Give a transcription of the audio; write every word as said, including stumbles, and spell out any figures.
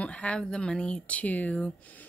Don't have the money to